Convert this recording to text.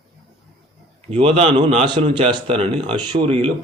యూదాను నాశనం చేస్తానని అష్షూరీయులు.